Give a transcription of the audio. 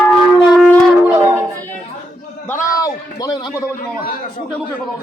দাঁড়াও, বলেন, আমি কথা বলছি মামা, মুখে মুখে কথা।